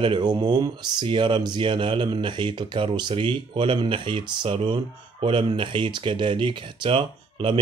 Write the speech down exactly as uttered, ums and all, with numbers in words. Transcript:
على العموم السيارة مزيانة، لا من ناحية ال carrosserie ولا من ناحية الصالون ولا من ناحية كذلك حتى.